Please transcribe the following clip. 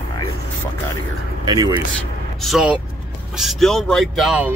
I get the fuck out of here. Anyways, so still right down.